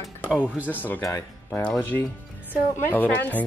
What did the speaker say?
Oh, who's this little guy? Biology? So my friends